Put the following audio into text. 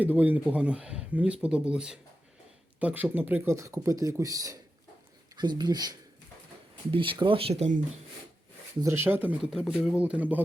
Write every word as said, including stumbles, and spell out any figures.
Доволі непогано. Мені сподобалось. Так, щоб, наприклад, купити якусь щось більш, більш краще там з решетами, то треба буде вивалити набагато.